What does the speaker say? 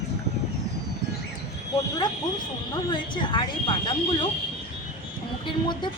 বন্ধুরা, খুব সুন্দর হয়েছে। আর এই বাদামগুলো মুখের মধ্যে।